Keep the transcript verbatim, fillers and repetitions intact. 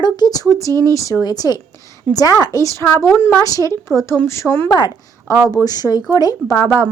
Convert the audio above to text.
কিছু জিনিস রয়েছে যা এই শ্রাবণ মাসের প্রথম সোমবার অবশ্যই করে বাবা।